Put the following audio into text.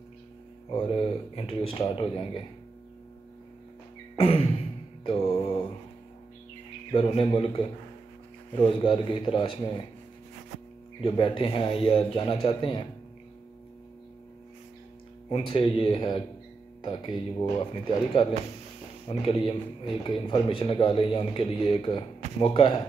और interview start हो जाएंगे। तो बैरून मुल्क रोज़गार की तलाश में जो बैठे हैं या जाना चाहते हैं, उनसे ये है ताकि वो अपनी तैयारी कर लें, उनके लिए एक इंफॉर्मेशन लगा लें या उनके लिए एक मौका है।